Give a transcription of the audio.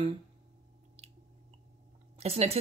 It's an